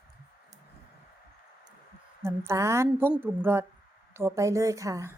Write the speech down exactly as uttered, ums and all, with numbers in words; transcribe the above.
น้ำตาลผงปรุงรสทั่วไปเลยค่ะ